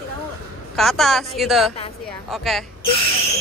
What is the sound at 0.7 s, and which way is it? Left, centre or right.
Speech, centre.